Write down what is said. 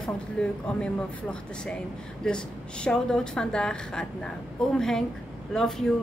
Vond het leuk om in mijn vlog te zijn. Dus shout-out vandaag gaat naar Oom Henk. Love you.